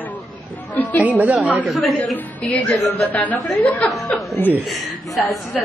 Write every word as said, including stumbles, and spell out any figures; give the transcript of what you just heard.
कहीं नजर आया क्या? ये जरूर बताना पड़ेगा। जी। साची।